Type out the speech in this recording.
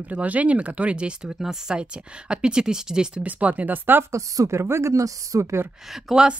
Предложениями, которые действуют на сайте. От 5000 действует бесплатная доставка, супер выгодно, супер классно.